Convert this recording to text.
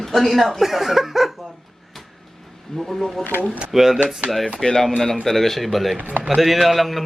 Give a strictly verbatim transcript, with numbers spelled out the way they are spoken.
Ano inakita sa video, par? Loko-loko to. Well, that's life. Kailangan mo na lang talaga siya ibalik. Madali na lang.